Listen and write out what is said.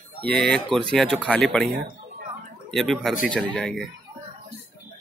ये कुर्सियाँ जो खाली पड़ी हैं ये भी भरती चली जाएंगे।